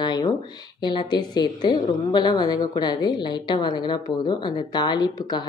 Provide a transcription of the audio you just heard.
வெங்காயம் எல்லாத்தையும் சேர்த்து ரொம்பலாம் வதங்கக்கூடாது, லைட்டாக வதங்கினா போதும். அந்த தாளிப்புக்காக.